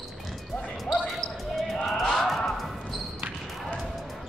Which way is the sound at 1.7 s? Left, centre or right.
Centre.